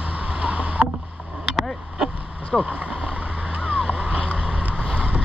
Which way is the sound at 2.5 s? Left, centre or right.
Centre.